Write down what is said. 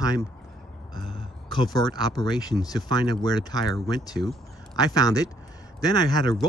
Time covert operations to find out where the tire went to. I found it. Then I had a